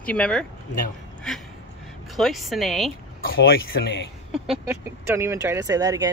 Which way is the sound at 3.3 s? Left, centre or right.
Left.